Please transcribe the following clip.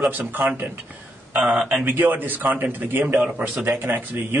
Some content, and we give out this content to the game developers so they can actually